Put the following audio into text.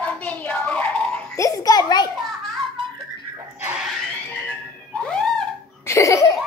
Video. This is good, right?